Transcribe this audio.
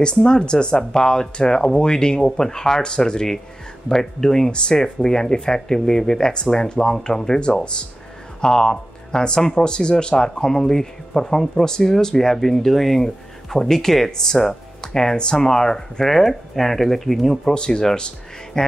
It's not just about avoiding open heart surgery, but doing safely and effectively with excellent long-term results. And some procedures are commonly performed procedures we have been doing for decades, and some are rare and relatively new procedures.